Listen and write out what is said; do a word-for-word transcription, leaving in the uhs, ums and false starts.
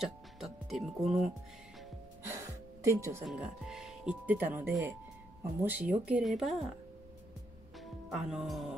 ちゃったって向こうの店長さんが言ってたので、まあ、もしよければ、あの。